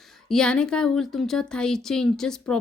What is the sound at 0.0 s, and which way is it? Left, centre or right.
Speech, centre.